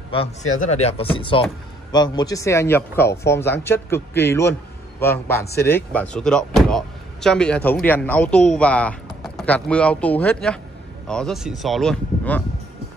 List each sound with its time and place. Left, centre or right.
0.1 s speech: left
5.7 s speech: centre